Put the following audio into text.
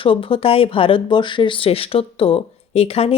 সভ্যতায় ভারতবর্ষের শ্রেষ্ঠত্ব এখানে।